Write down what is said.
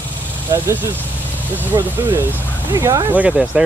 This is where the food is. Hey guys. Look at this.